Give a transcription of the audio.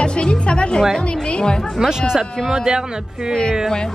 La Féline, ça va, j'avais bien aimé. Ouais. Moi, je trouve ça plus moderne, plus. Ouais.